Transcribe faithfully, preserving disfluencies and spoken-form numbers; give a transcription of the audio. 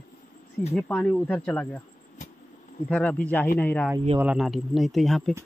सीधे पानी उधर चला गया, इधर अभी जा ही नहीं रहा ये वाला नाली में, नहीं तो यहाँ पे।